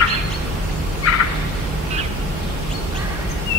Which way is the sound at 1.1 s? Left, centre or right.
Left.